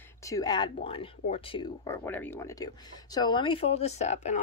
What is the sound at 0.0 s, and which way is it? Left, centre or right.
Speech, centre.